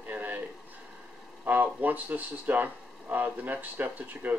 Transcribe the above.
Once this is done, the next step that you go